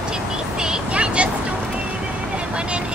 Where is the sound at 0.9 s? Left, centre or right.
Right.